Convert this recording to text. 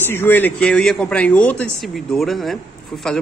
Esse joelho aqui eu ia comprar em outra distribuidora, né? Fui fazer.